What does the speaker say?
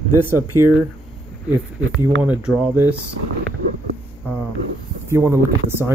This up here, if you want to draw this, if you want to look at the sine